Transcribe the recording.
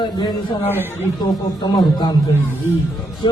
બે નિશાન આવે એ તો કોક તમારું કામ કરી દે.